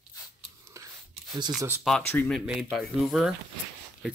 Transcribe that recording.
This is a spot treatment made by Hoover.